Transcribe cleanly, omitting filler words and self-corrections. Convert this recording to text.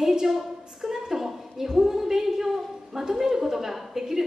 成長、少なくとも日本語の勉強をまとめることができる。